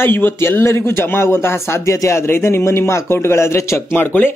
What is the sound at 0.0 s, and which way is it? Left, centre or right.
A man's voice, left.